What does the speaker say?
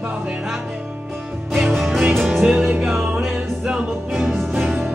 That I and we drink until they're gone and stumble through the streets.